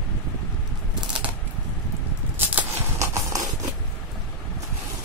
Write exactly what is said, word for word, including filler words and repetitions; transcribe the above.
(no speech)